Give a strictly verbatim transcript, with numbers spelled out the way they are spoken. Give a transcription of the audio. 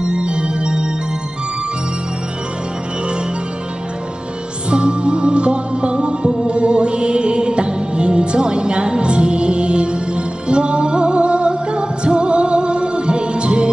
心肝寶貝突然在眼前，我急促氣喘。